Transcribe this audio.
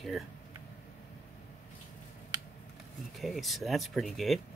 Here. Okay, so that's pretty good.